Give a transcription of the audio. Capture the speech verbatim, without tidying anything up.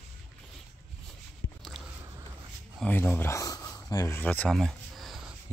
No i dobra, no już wracamy.